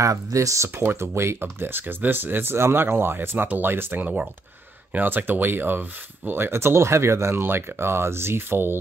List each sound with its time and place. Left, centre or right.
0.0 s speech: right
0.7 s speech: right